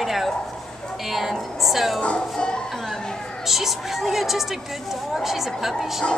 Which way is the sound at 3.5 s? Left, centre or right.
Centre.